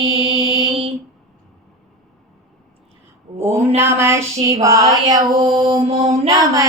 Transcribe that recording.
ஓம் நம சிவாய ஓம் ஓம் நம.